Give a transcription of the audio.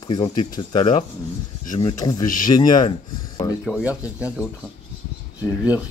Présenté tout à l'heure, je me trouve génial. Mais tu regardes quelqu'un d'autre. C'est-à-dire.